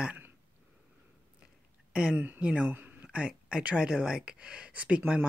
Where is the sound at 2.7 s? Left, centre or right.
Right.